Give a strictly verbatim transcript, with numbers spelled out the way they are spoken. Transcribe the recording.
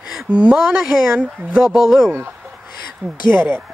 Monahan the balloon. Get it.